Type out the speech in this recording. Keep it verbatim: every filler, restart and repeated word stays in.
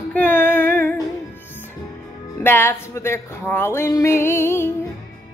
That's what they're calling me.